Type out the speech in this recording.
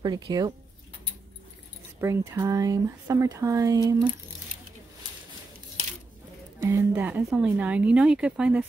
Pretty cute. Springtime, summertime. And that is only 9. You know, you could find this